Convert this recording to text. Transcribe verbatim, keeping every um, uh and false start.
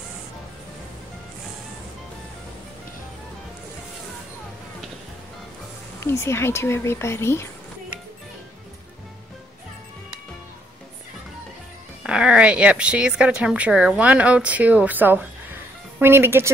Can you say hi to everybody? All right, yep, she's got a temperature one oh two, so we need to get you.